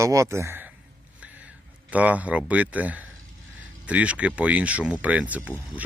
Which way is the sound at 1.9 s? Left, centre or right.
Right.